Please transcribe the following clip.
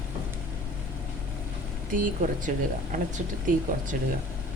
തീ കുറച്ചിടുക. അടച്ചിട്ട് തീ കുറച്ചിടുക.